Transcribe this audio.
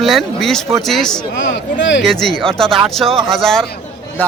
বললেন 20-25 কেজি, অর্থাৎ 800 1000।